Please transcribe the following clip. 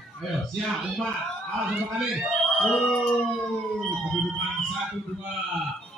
Ayo siap umpan. Awas satu kali. Kedudukan 1-2.